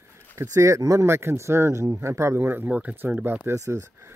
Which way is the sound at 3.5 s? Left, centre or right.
Right.